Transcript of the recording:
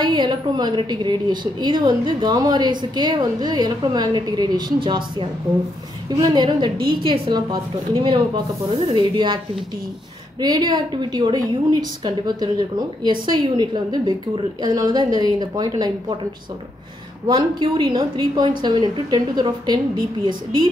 Electro magnetic radiation, இது வந்து gamma ரேஸுக்கே வந்து electro magnetic radiation ஜாஸ்தியாக இருக்கும். இவ்வளோ நேரம் இந்த டிகேஸ் எல்லாம் பார்த்துட்டோம். இனிமேல் நம்ம பார்க்க போகிறது radio activity. Radio ஆக்டிவிட்டியோட units கண்டிப்பாக தெரிஞ்சிருக்கணும். எஸ்ஐ யூனிட்டில் வந்து பெக்யூரல். அதனால தான் இந்த பாயிண்ட்டை நான் இம்பார்ட்டன்ட் சொல்கிறேன். 1 கியூரினா 3.7 into 10 to the of 10 DPS.